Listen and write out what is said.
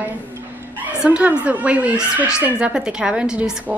Sometimes the way we switch things up at the cabin to do school.